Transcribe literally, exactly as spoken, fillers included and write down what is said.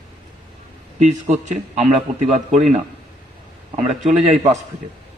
টিজ করছে, আমরা প্রতিবাদ করি না, আমরা চলে যাই পাশ ফিরে।